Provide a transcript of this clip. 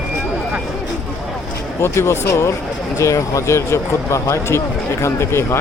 প্রতি বছর যে হজের যে খুতবা হয় ঠিক এখান থেকেই হয়।